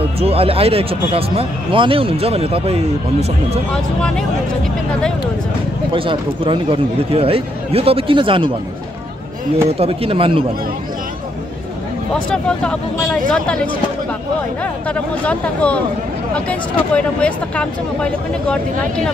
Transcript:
जो अहिले आइरहेको छ प्रकाशमा, उहाँ नै हुनुहुन्छ भनेर तपाईँ भन्नु सक्नुहुन्छ? हजुर, उहाँ नै हुनुहुन्छ, दिपेन दादै हुनुहुन्छ। पैसाको कुरा पनि गर्नुहुँदै थियो है, यो तपाईँ किन जानु भन्नु, यो तपाईँ किन मान्नु भन्नु? First of all त अब मलाई जनताले जिताउनु भएको होइन, तर म जनताको अगेन्स्टमा गएर म यस्तो काम चाहिँ म कहिले पनि गर्दिनँ। किन?